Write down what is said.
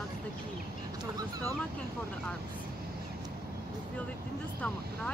That's the key for the stomach and for the arms. You feel it in the stomach, right?